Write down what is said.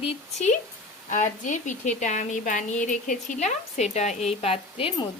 দিচ্ছি। আর যে পিঠেটা আমি বানিয়ে রেখেছিলাম সেটা এই পাত্রের মধ্যে।